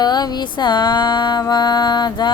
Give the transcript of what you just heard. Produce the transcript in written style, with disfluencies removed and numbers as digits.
विसावा.